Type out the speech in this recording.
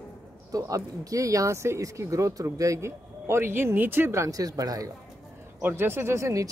तो अब ये यहाँ से इसकी ग्रोथ रुक जाएगी और ये नीचे ब्रांचेस बढ़ाएगा, और जैसे जैसे नीचे।